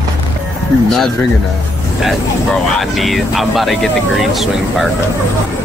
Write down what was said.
You not drinking that. That, bro, I'm about to get the green swing parka.